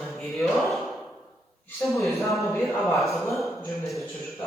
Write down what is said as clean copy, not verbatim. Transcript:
Geliyor. İşte bu yüzden bu bir abartılı cümledir çocuklar.